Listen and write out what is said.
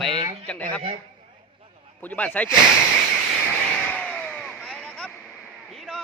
ไปจังไดครับ ผู้ใหญ่บ้านสายจวด ไปแล้วครับ พี่น้อ